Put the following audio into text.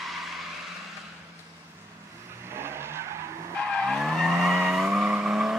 (no speech)